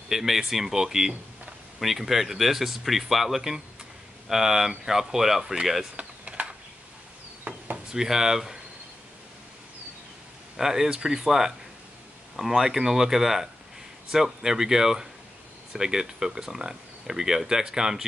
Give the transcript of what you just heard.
It may seem bulky when you compare it to this. This is pretty flat looking. Here, I'll pull it out for you guys. So we have, that is pretty flat. I'm liking the look of that. So there we go. Let's see if I get it to focus on that. There we go. Dexcom